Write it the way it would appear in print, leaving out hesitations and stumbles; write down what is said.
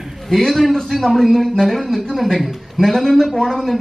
ഏതൊരു ഇൻഡസ്ട്രി നമ്മൾ ഇന്ന് നിലവിൽ നിൽക്കുന്നുണ്ടെങ്കിൽ, നിലനിന്ന് പോകണമെന്നുണ്ടെങ്കിൽ.